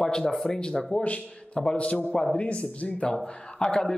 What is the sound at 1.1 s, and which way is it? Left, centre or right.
A man's voice, left.